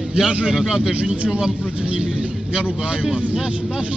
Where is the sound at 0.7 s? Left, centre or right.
Right.